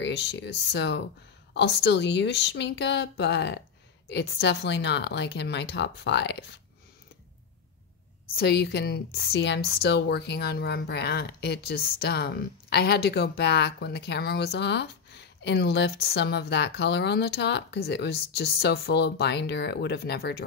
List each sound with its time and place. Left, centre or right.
0.0 s speech: left
8.4 s a woman's voice: left